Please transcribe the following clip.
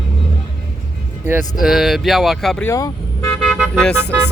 Jest biała cabrio, jest.